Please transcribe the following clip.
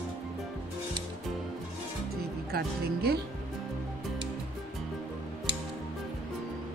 तो ये भी काट लेंगे।